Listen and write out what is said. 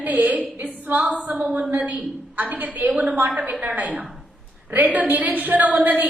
అంటే విశ్వాసము ఉన్నది, అందుకే దేవుని మాట విన్నాడు ఆయన. రెండు, నిరీక్షణ ఉన్నది.